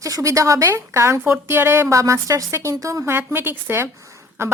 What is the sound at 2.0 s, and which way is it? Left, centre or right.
A woman's voice, right.